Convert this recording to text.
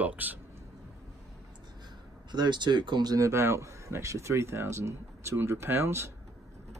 Box. For those two it comes in about an extra £3,200.